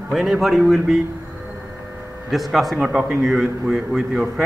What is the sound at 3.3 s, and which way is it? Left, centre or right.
Speech, centre.